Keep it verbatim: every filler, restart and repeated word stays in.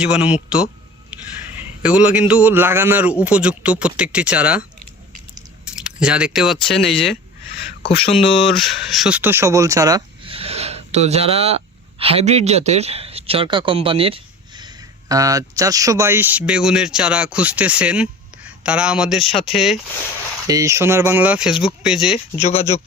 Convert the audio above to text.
জীবাণুমুক্ত। এগুলো কিন্তু লাগানোর উপযুক্ত প্রত্যেকটি চারা, যা দেখতে পাচ্ছেন এই যে খুব সুন্দর সুস্থ সবল চারা। তো যারা হাইব্রিড জাতের চরকা কোম্পানির চারশো বাইশ বেগুনের চারা খুঁজতেছেন, তারা আমাদের সাথে এই সোনার বাংলা ফেসবুক পেজে যোগাযোগ।